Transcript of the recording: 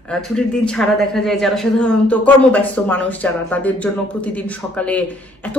ছুটির দিন ছাড়া দেখা যায় যারা সাধারণত কর্মব্যস্ত মানুষ যারা, তাদের জন্য প্রতিদিন সকালে এত